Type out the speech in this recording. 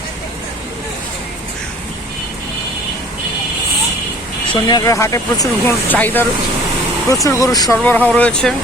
শনির আখড়ার হাটে প্রচুর গরুর চাহিদার, প্রচুর গরুর সরবরাহ রয়েছে।